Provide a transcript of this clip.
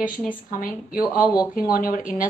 Is coming. You are working on your inner.